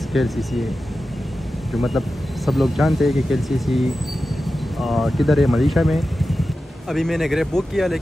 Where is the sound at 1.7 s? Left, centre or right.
Centre.